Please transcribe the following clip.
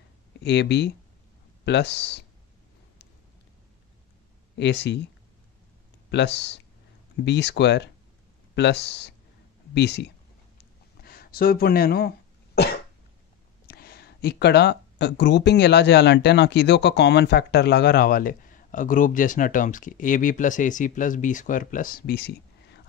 AB plus AC plus B square plus BC. So ఇప్పుడు నేను ఇక్కడ గ్రూపింగ్ ఎలా చేయాలంటే నాకు ఇది ఒక కామన్ ఫ్యాక్టర్ లాగా రావాలి గ్రూప్ చేసిన టర్మ్స్కి, AB plus AC plus B square plus BC.